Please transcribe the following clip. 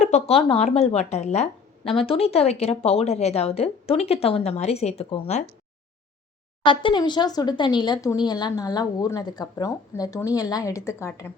ஒரு பக்கம் நார்மல் வாட்டரில் நம்ம துணி துவைக்கிற பவுடர் ஏதாவது துணிக்கு தகுந்த மாதிரி சேர்த்துக்கோங்க. 10 நிமிஷம் சுடு தண்ணியில் துணியெல்லாம் நல்லா ஊறினதுக்கப்புறம் அந்த துணியெல்லாம் எடுத்து காட்டுறேன்.